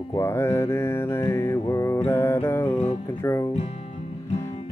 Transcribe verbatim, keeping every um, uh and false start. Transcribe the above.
Quiet in a world out of control.